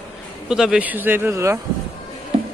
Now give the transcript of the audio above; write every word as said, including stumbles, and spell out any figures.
Bu da beş yüz elli lira.